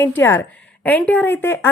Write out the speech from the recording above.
ఎన్టీఆర్ అయితే.